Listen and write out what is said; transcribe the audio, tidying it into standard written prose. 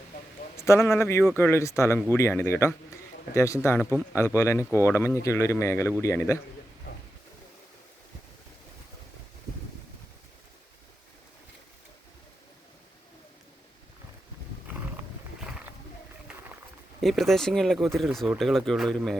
സ്ഥലം നല്ല വ്യൂ ഒക്കെ ഉള്ളൊരു സ്ഥലം കൂടിയാണിത് കേട്ടോ. അത്യാവശ്യം തണുപ്പും അതുപോലെ തന്നെ കോടമഞ്ഞൊക്കെ ഉള്ളൊരു മേഖല കൂടിയാണിത്. ഈ പ്രദേശങ്ങളിലൊക്കെ ഒത്തിരി റിസോർട്ടുകളൊക്കെ ഉള്ളൊരു മേഖല.